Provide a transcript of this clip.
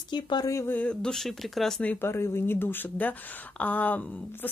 Порывы души, прекрасные порывы не душат, да, а в